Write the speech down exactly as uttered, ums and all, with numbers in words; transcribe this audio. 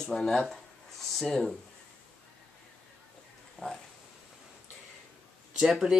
One up soon. Alright. Jeopardy.